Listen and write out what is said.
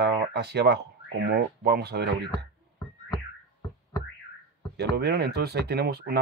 Hacia abajo, como vamos a ver ahorita. ¿Ya lo vieron? Entonces ahí tenemos una